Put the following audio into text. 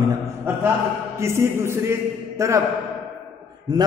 अर्थात किसी दूसरे तरफ।